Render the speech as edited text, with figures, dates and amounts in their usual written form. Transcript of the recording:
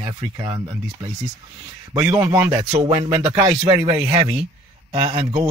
Africa and these places. But you don't want that. So when the car is very, very heavy and